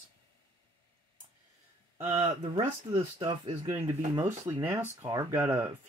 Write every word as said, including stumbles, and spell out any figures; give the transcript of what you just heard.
Uh, the rest of this stuff is going to be mostly NASCAR. I've got a